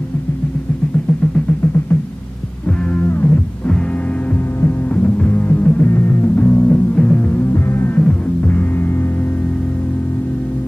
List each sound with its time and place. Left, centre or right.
3.0 s music: left
4.6 s music: left
5.0 s music: left
7.3 s music: left
7.9 s music: left